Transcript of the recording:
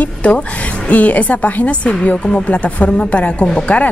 Egipto, y esa página sirvió como plataforma para convocar a